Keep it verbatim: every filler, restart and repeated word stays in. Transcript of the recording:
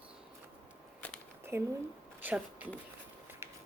대문 접기.